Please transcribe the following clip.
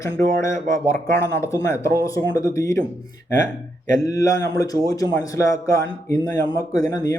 രൂപയുടെ വർക്കാണ് നടത്തുന്നത്, എത്ര ദിവസം കൊണ്ട് ഇത് തീരും, എല്ലാം നമ്മൾ ചോദിച്ചു മനസ്സിലാക്കാൻ ഇന്ന് നമുക്ക് ഇതിനെ.